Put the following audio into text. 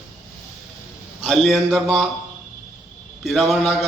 હાલની અંદરમાં પિરામણ નાકા.